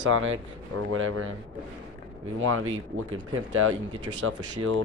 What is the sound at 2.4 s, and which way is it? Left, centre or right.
Speech, right.